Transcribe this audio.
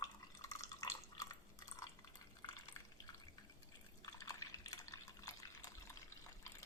(no speech)